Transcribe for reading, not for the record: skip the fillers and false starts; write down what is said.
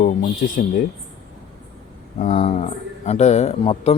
ముంచేసింది. అంటే మొత్తం.